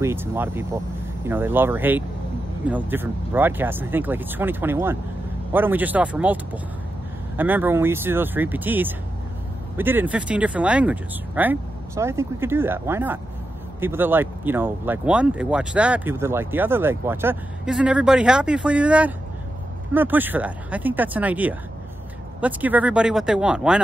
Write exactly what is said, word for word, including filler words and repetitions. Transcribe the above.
Tweets, and a lot of people, you know, they love or hate, you know, different broadcasts. And I think, like, it's twenty twenty-one. Why don't we just offer multiple? I remember when we used to do those for E P Ts, we did it in fifteen different languages, right? So I think we could do that. Why not? People that like, you know, like one, they watch that. People that like the other, like watch that. Isn't everybody happy if we do that? I'm gonna push for that. I think that's an idea. Let's give everybody what they want. Why not?